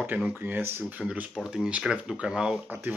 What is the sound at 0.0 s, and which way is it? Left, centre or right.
Speech, right.